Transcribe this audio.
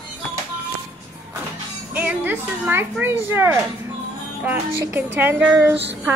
And this is my freezer. Got chicken tenders,